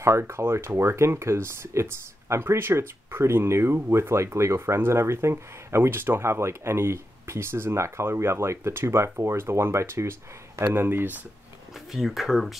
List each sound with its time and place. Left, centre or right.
0.2 s speech: right
11.9 s speech: centre